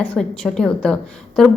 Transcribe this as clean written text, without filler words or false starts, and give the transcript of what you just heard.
स्वच्छ ठेवतं. तर.